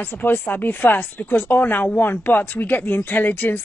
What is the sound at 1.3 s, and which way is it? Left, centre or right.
Speech, left.